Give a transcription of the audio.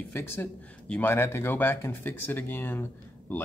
Fix it. You might have to go back and fix it again later.